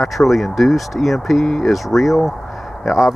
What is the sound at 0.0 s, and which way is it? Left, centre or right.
Speech, centre.